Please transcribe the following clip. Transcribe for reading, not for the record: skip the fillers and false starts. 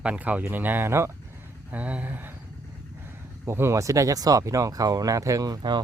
ปั่นข้าวอยู่ในนาเนาะ บ่ฮู้ว่าสิได้จักสอบพี่น้องเขานาเทิงเฮา